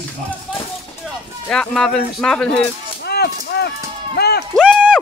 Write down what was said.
Ja, Marvin, Marvin hilft. Mach, mach, mach! Woo!